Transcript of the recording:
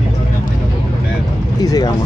Y llegamos.